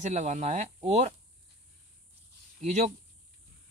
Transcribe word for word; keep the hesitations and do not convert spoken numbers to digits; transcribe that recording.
लगाना है। और ये जो।